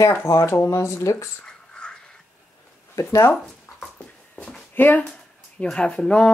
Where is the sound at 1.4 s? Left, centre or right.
Centre.